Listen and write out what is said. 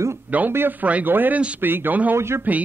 Don't be afraid. Go ahead and speak. Don't hold your peace.